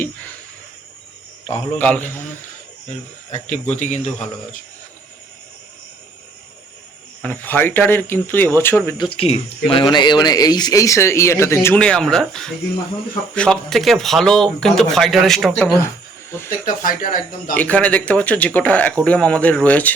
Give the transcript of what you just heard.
তাহলেও অ্যাক্টিভ গতি কিন্তু ভালো আছে। মানে ফাইটারের কিন্তু এবছর বিদ্যুৎ কি মানে মানে মানে এই এই ইয়েটাতে জুনে আমরা এই জুন মাসের মধ্যে সব থেকে ভালো কিন্তু ফাইটারের স্টকটা। প্রত্যেকটা ফাইটার একদম দামি। এখানে দেখতে পাচ্ছ যে কটা অ্যাকোরিয়াম আমাদের রয়েছে।